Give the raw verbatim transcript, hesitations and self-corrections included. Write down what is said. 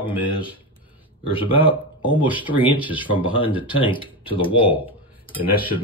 Problem is, there's about almost three inches from behind the tank to the wall, and that should